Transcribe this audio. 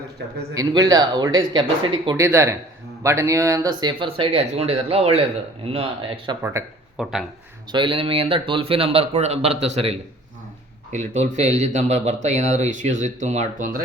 Inbuilt voltage capacity ಕೊಟ್ಟಿದ್ದಾರೆ. But ನೀವು ಅಂತ ಸೇಫರ್ ಸೈಡ್ ಹಚ್ಕೊಂಡಿದಾರಲ್ಲ, ಒಳ್ಳೆಯದು, ಇನ್ನೂ ಎಕ್ಸ್ಟ್ರಾ ಪ್ರೊಟೆಕ್ಟ್ ಕೊಟ್ಟಂಗೆ. ಸೊ ಇಲ್ಲಿ ನಿಮಗೆ ಅಂತ toll free number ಕೂಡ ಬರುತ್ತೆ ಸರ್ ಇಲ್ಲಿ. ಇಲ್ಲಿ toll free LG number ಬರ್ತಾ, ಏನಾದರೂ ಇಶ್ಯೂಸ್ ಇತ್ತು ಮಾಡ್ತು ಅಂದರೆ.